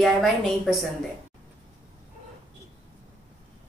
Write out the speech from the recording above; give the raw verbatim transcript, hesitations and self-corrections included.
I Y नहीं पसंद है।